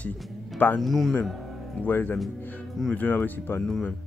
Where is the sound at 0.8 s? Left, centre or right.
Centre.